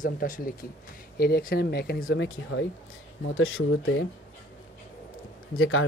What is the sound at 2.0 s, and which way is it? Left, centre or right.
Speech, left.